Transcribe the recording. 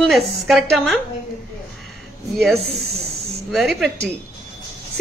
Fullness, கரெக்டா ma'am? Yes, very pretty.